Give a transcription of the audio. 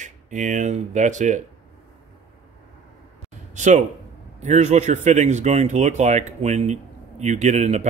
and that's it. So here's what your fitting is going to look like when you get it in the